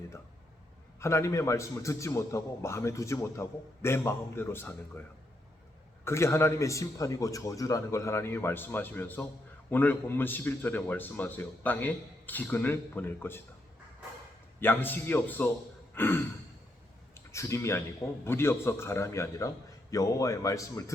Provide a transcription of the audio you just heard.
하나님의 말씀을 듣지 못하고 마음에 두지 못하고 내 마음대로 사는 거예요. 그게 하나님의 심판이고 저주라는 걸 하나님이 말씀하시면서 오늘 본문 11절에 말씀하세요. 땅에 기근을 보낼 것이다. 양식이 없어 주림이 아니고 물이 없어 가람이 아니라 여호와의 말씀을